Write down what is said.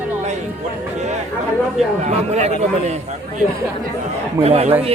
ไลค์กดแชร์ มามือแรกก็มาเลย มือแรกเลย